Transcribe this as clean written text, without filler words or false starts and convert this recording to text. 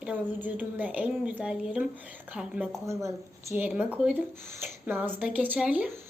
Ama vücudumda en güzel yerim kalbime koymadım. Ciğerime koydum. Naz da geçerli.